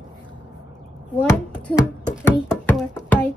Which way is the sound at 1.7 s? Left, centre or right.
Centre.